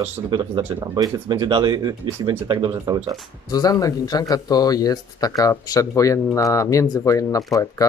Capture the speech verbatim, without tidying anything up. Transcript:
Dopiero się zaczyna. Boję się, co będzie dalej, jeśli będzie tak dobrze cały czas. Zuzanna Ginczanka to jest taka przedwojenna, międzywojenna poetka.